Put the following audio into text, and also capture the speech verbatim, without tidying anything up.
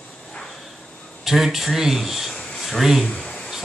Two trees, three.